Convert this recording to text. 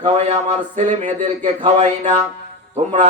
খাওয়াই, আমার ছেলে মেয়েদেরকে খাওয়াই না। তোমরা।